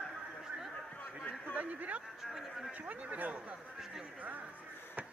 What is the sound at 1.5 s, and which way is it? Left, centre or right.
Speech, right.